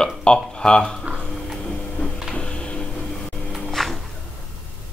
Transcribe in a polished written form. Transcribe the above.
Up her.